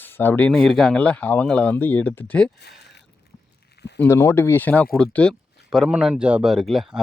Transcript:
அப்படின்னு இருக்காங்கல்ல, அவங்கள வந்து எடுத்துகிட்டு இந்த நோட்டிஃபிகேஷனாக கொடுத்து பர்மனன்ட் ஜாபாக இருக்குல்ல.